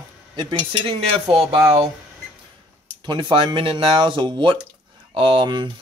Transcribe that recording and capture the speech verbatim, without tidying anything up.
It's been sitting there for about twenty-five minutes now. So what um.